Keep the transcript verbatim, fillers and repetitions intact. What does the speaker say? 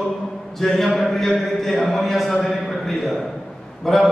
જે અહીંયા પ્રક્રિયા કરી તે અમોનિયા સાથેની પ્રક્રિયા, બરાબર.